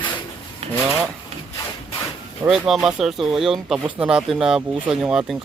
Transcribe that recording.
Kaya nga. Alright mga master, so ayun, tapos na natin na buhusan yung ating